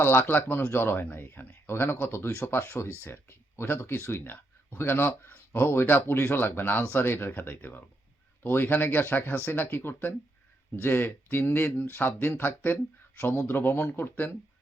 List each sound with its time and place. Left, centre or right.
0.0 s speech: left
4.1 s speech: left